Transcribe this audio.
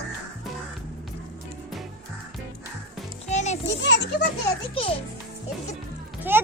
খেয়ে নে তুই। এদিকে এদিকে এদিকে এদিকে। খেয়ে।